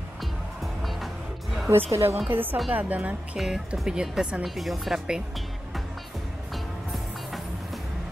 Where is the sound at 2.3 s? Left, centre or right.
Right.